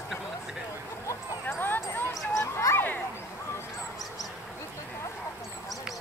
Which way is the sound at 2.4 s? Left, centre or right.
Left.